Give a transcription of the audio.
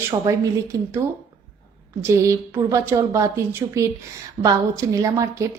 সবাই মিলে কিন্তু যে পূর্বাচল বা 300 ফিট বা হচ্ছে নীলা মার্কেট,